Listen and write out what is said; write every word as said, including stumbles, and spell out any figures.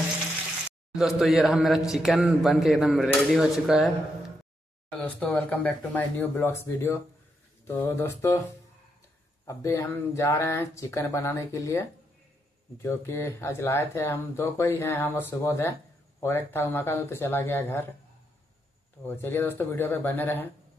दोस्तों ये रहा मेरा चिकन बन के एकदम रेडी हो चुका है। दोस्तों welcome back to my new blogs video. तो दोस्तों अभी हम जा रहे हैं चिकन बनाने के लिए, जो कि आज लाए थे हम दो को ही हैं, हम और सुबोध है और एक था उमाकांत, तो चला गया घर। तो चलिए दोस्तों वीडियो पे बने रहें।